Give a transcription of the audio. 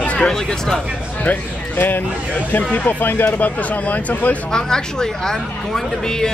Really good stuff. Great. And can people find out about this online someplace? Actually, I'm going to be